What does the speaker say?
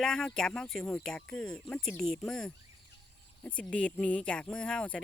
ลาเฮาจับเฮาสิฮู้จักคือ มันสิดีดมือ มันสิดีดหนีจากมือเฮาแส